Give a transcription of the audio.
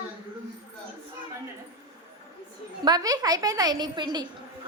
భవి, అయిపోయిందా నీ పిండి?